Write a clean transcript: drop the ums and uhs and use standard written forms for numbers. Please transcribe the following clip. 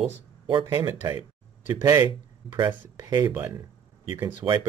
Or payment type. To pay, press Pay button. You can swipe.